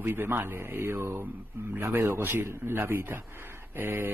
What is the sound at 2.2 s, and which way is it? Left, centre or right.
A man's voice, right.